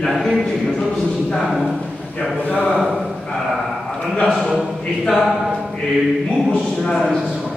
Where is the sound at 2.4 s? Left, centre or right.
Left.